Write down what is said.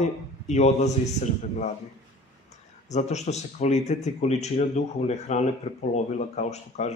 I odlaze iz crkve gladni. Zato što se kvalitet i količina duhovne hrane prepolovila, kao što kaže.